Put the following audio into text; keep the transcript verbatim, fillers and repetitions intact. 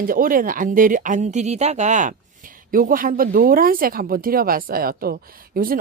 이제 올해는 안 들이, 안 들이다가 요거 한번 노란색 한번 들여봤어요. 또 요즘.